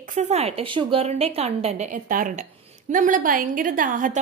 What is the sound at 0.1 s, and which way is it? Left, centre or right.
A woman's voice, right.